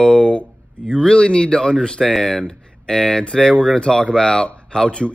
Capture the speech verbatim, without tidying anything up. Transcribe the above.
You really need to understand, and today we're gonna talk about how to